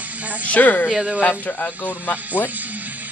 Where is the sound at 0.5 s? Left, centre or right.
Left.